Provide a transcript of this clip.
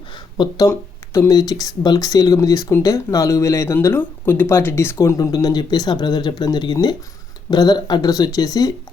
మొత్తం 9 chicks bulk సేల్గా మీరు తీసుకుంటే 4500, కొద్దిపాటి డిస్కౌంట్ ఉంటుందని చెప్పేసి ఆ బ్రదర్ చెప్పడం జరిగింది. బ్రదర్ అడ్రస్ వచ్చేసి